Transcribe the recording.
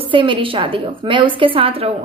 उससे मेरी शादी हो, मैं उसके साथ रहूं।